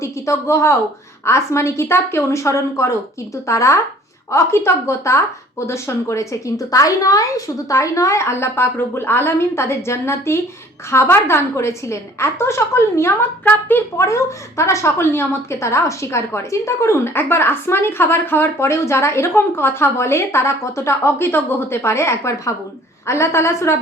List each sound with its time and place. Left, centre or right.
0.0 s a woman's voice: left